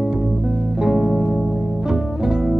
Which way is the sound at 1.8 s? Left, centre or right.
Centre.